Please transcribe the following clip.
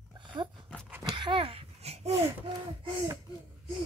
Ha.